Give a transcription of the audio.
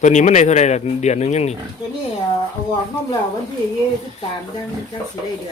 ตัวนี้มันได้เท่าไหร่ล่ะเดือนหนึงยังนี่ ตัวนี้เอาออกนมแล้ววันที่23จังสิได้เดือน